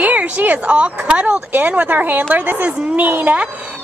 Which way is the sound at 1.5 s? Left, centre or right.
Right.